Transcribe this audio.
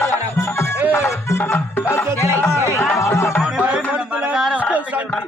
ஏய், மனதார வாழ்த்துக்கள்.